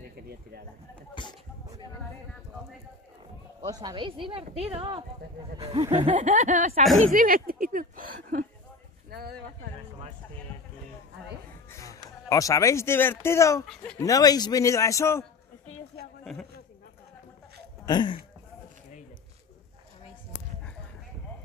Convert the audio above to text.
Quería tirar. ¿Os habéis divertido? ¿Os habéis divertido? Nada de bajar. A ver. ¿Os habéis divertido? ¿No habéis venido a eso? Es que yo sí hago eso sin gafas. Increíble.